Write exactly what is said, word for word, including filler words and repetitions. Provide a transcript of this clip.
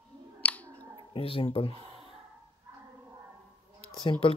ये simple simple.